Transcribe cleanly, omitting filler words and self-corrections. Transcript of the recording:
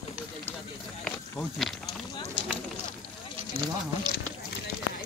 कौन चीज? हाँ।